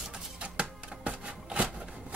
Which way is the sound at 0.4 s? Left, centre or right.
Right.